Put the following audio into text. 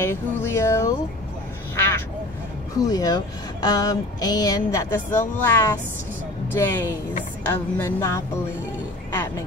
Julio. Julio. And that this is the last days of Monopoly at